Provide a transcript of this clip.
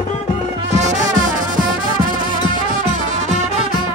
(no speech)